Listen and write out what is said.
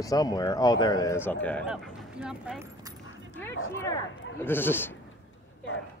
Somewhere. Oh, there it is. Okay. Oh, you want to play? You're a cheater. You cheat. This is. Here.